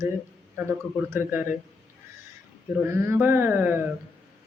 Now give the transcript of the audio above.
நமக்கு கொடுத்துருக்காரு. இது ரொம்ப.